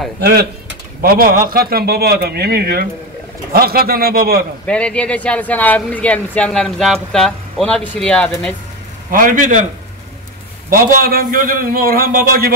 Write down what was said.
Evet. Baba hakikaten baba adam, yemin ediyorum. Hakikaten de baba adam. Belediyede çalışan abimiz gelmiş yanlarımıza zabıta. Ona pişiriyor abimiz. Harbiden. Baba adam gördünüz mü? Orhan Baba gibi.